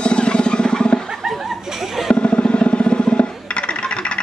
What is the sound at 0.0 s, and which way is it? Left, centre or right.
Music, centre.